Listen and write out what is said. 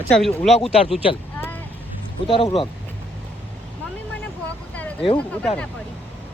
અચ્છા, વ્લોગ ઉતાર તું, ચલ ઉતારો વ્લોગ. મમ્મી, મને ભોગ ઉતારો તો એવું? ઉતારો. ખબર ના પડી.